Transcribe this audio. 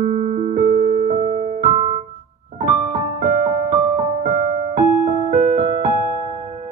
(no speech)